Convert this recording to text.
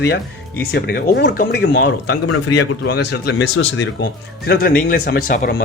ஈஸியாக பண்ணிக்கலாம். ஒவ்வொரு கம்பெனிக்கும் மாறும். தங்குமிடம் ஃப்ரீயாக கொடுத்துருவாங்க. சில இடத்துல மெஸ் வசதி இருக்கும். சில இடத்துல நீங்களே சமைச்சு சாப்பிட்ற மாதிரி.